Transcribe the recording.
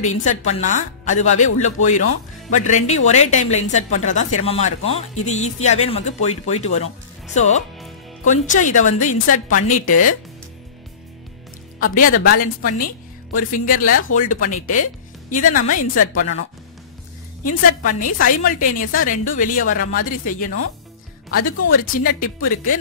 இப்படி இன்சர்ட் பண்ணா அதுவாகவே உள்ள போயிடும். பட் ரெண்டையும் ஒரே டைம்ல இன்சர்ட் பண்றதான் சிரமமா இருக்கும். இது ஈஸியாவே நமக்கு போயிட்டு போயிட்டு வரும். ஸோ கொஞ்சம் இதை வந்து இன்சர்ட் பண்ணிட்டு அப்படியே அதை பேலன்ஸ் பண்ணி ஒரு ஃபிங்கர்ல ஹோல்டு பண்ணிட்டு இதை நம்ம இன்சர்ட் பண்ணணும். இன்சர்ட் பண்ணி சைமல்டேனியஸா ரெண்டும் வெளியே வர்ற மாதிரி செய்யணும். அதுக்கும் ஒரு சின்ன டிப் இருக்கு.